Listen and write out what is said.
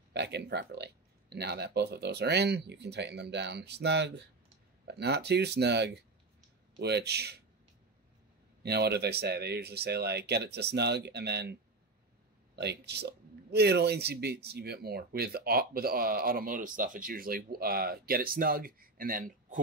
back in properly. And now that both of those are in, you can tighten them down snug, but not too snug, which, you know, what do they say? They usually say, like, get it to snug, and then, like, just a little incy bitsy bit more. With automotive stuff, it's usually get it snug, and then